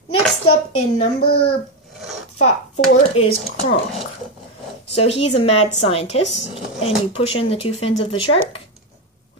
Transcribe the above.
Next up in number 4 is Kronk. So he's a mad scientist, and you push in the two fins of the shark.